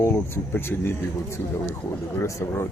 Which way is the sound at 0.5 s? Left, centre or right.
Left.